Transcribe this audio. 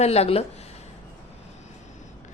लागलं.